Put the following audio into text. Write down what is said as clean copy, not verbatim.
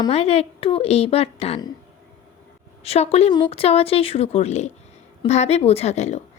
আমার একটু এইবার টান। সকলে মুখ চাওয়াচাই শুরু করলে, ভাবে বোঝা গেল।